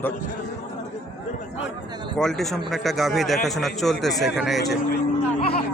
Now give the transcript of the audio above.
Quality সম্পূর্ণ একটা গাভী দেখাশোনা চলতেছে এখানে, এই যে।